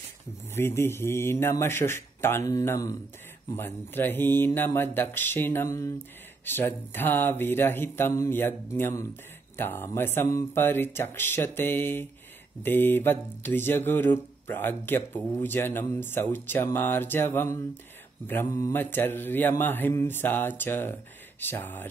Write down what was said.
विधिहीनमशुष्टान्नं मन्त्रहीनमदक्षिणं श्रद्धाविरहितं यज्ञं तामसं परिचक्षते। देवद्विजगुरुप्राज्ञपूजनं शौचमार्जवं ब्रह्मचर्यमहिंसा च।